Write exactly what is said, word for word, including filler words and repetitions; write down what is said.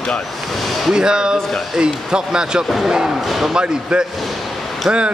God. We have a tough matchup between the mighty Vic and